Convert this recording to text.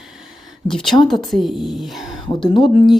Дівчата це і один одній.